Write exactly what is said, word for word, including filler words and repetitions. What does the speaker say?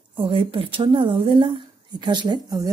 Hogei pertsona daudela, ikasle daudela.